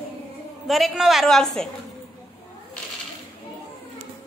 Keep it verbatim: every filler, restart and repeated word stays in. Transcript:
દરેકનો વારો આવશે.